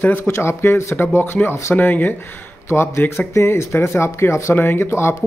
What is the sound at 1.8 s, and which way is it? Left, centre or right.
Speech, left.